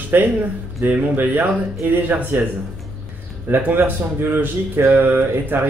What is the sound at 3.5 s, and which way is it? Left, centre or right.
A man's voice, right.